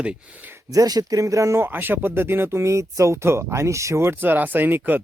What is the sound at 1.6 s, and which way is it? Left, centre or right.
Speech, right.